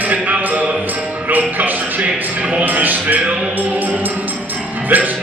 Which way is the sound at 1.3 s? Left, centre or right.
Right.